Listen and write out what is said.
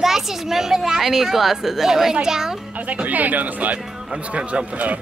Glasses, remember that? I need glasses anyway. It went down. I was like, okay. Are you going down the slide? I'm just going to jump down.